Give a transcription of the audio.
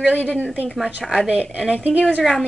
Really didn't think much of it, and I think it was around